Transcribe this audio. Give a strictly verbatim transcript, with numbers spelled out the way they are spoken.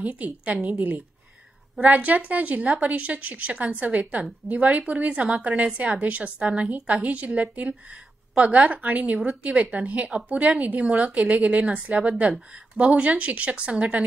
माहिती त्यांनी दिली. राज्यातल्या जिल्हा परिषद शिक्षकांचं वेतन दिवाळीपूर्वी जमा करण्याचे आदेश असतानाही काही जिल्ह्यातील पगार आणि निवृत्तीवेतन हे अपुऱ्या निधीमुळे केले गेले नसल्याबद्दल बहुजन शिक्षक संघटने.